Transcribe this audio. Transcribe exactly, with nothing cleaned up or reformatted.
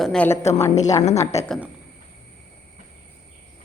നിലത്ത് മണ്ണിലാണ് നട്ടേക്കുന്നത്.